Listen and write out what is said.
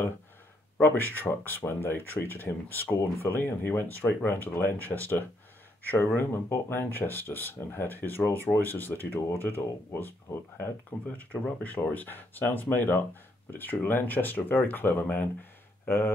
Rubbish trucks when they treated him scornfully, and he went straight round to the Lanchester showroom and bought Lanchesters and had his Rolls Royces that he'd ordered or had converted to rubbish lorries. Sounds made up, but it's true. Lanchester, a very clever man.